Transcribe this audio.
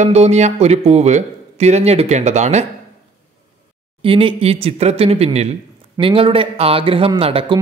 തോന്നിയ ഒരു പൂവ് തിരഞ്ഞെടുക്കേണ്ടതാണ്. ഇനി ഈ ചിത്രത്തിനു പിന്നിൽ നിങ്ങളുടെ ആഗ്രഹം നടക്കും.